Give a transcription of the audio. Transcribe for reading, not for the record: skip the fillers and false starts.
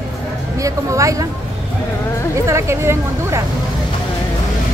Mire cómo baila. Esta es la que vive en Honduras.